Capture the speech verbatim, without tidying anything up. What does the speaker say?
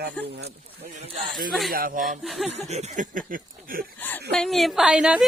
ครับลุงครับไม่มีน้ำยาไม่มีน้ำยาพร้อม ไม่มีไฟนะพี่.